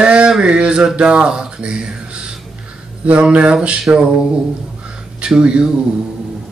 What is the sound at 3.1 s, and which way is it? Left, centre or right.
Mantra, right.